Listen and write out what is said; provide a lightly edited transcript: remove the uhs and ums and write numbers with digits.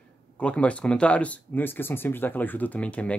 Coloquem embaixo nos comentários. Não esqueçam sempre de dar aquela ajuda também, que é mega.